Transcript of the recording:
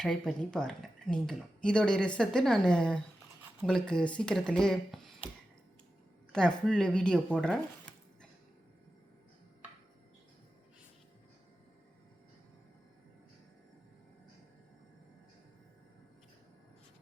Try பண்ணி பாருங்கள் நீங்களும். இதோடைய ரெசிப்ட்டு நான் உங்களுக்கு சீக்கிரத்துலேயே ஃபுல் வீடியோ போடுறேன்.